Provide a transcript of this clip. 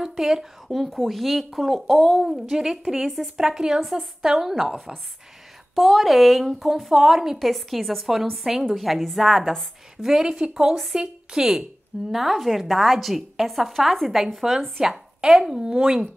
Ter um currículo ou diretrizes para crianças tão novas. Porém, conforme pesquisas foram sendo realizadas, verificou-se que, na verdade, essa fase da infância é muito